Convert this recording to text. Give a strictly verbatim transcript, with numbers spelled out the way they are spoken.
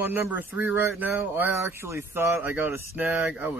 On number three right now, I actually thought I got a snag. I was